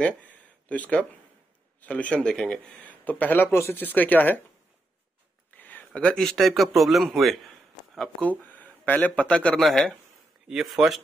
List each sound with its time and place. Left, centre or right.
0.0 s a man's voice: centre
2.6 s speech: left
5.6 s a sound: left
5.9 s a man's voice: centre
8.2 s speech: centre
9.6 s speech: centre